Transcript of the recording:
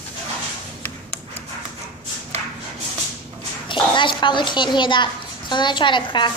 Okay, you guys probably can't hear that, so I'm going to try to crack.